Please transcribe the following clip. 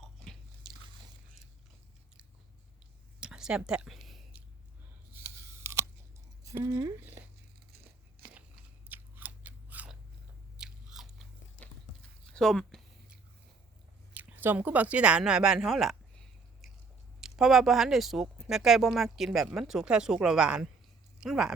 แซ่บแท้ ส้ม ส้มคือบักสีดาน้อยบ้านเฮาล่ะ เพราะว่าบ่ทันได้สุก แม่ไก่บ่มักกินแบบมันสุก ถ้าสุกแล้วหวาน มันหวาน